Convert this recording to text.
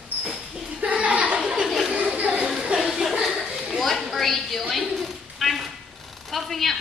What are you doing? I'm puffing out.